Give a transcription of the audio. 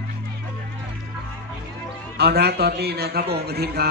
เอานะตอนนี้นะครับองค์กฐินขาว